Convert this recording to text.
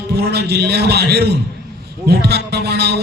पूर्ण जिल्ह्याबाहेरून मोठ्या प्रमाणावर.